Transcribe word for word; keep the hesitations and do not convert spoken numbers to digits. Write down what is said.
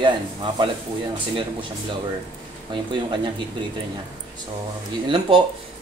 Yan, mapalag po yan kasi meron po siyang blower. Ayan po yung kanyang heat breather niya. So, yun lang po.